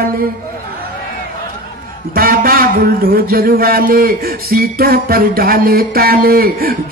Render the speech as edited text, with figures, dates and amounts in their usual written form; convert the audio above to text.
बाबा bulldozer वाले सीटों पर डाले ताले।